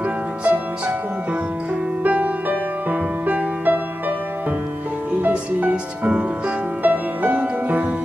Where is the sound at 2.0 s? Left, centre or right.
Right.